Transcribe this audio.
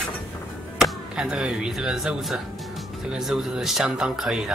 看这个鱼，这个肉质是相当可以的。